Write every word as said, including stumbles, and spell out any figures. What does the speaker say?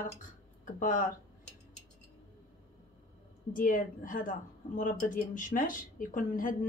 كبار ديال هذا مربى ديال المشماش، يكون من هاد.